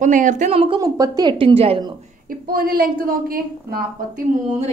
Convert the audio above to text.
അപ്പോൾ നേരത്തെ നമുക്ക് 38 ഇഞ്ചായിരുന്നു. ഇപ്പോൾ ഇതിന് ലെങ്ത് നോക്കിയേ 43.